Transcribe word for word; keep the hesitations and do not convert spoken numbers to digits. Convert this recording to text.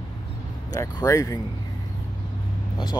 That craving. That's all.